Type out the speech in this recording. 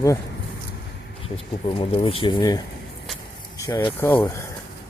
Щось купимо до вечірньої чая, кави.